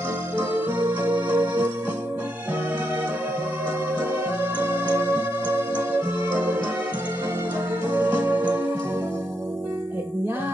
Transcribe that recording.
(no speech)